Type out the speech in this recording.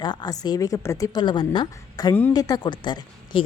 ಆ ಸೇವೆಗೆ ಪ್ರತಿಫಲವನ್ನು ಖಂಡಿತ ಕೊಡ್ತಾರೆ. ಹೀಗೆ.